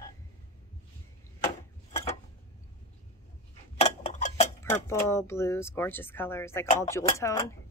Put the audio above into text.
Purple, blues, gorgeous colors, like all jewel tone.